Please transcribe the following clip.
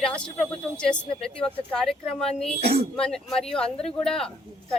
రాష్ట్ర ప్రభుత్వం చేస్తున్న ప్రతి ఒక్క కార్యక్రమాన్ని మరియు అందరూ కూడా.